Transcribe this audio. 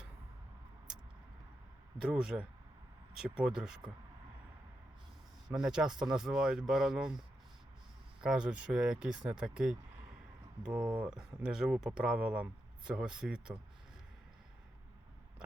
Друже чи подружко. Мене часто називають бараном, кажуть, що я якийсь не такий, бо не живу по правилам цього світу.